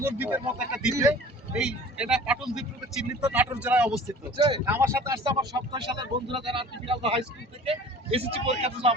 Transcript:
দ্বীপের মতো একটা দ্বীপে, এটা পাটুল দ্বীপ রূপে চিহ্নিত, নাটোর জেলায় অবস্থিত। আমার সাথে আসছে আমার সপ্তম সালের বন্ধুরা, যারা আর কি বিড়ালদহ হাই স্কুল থেকে এসএসসি পরীক্ষা দিল।